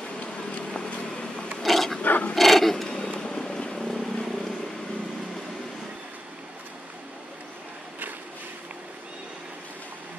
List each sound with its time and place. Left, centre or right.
0.6 s vehicle: left
1.6 s a sound: centre
2.0 s filing: left
2.3 s a sound: centre
2.9 s music: left
3.9 s vehicle: centre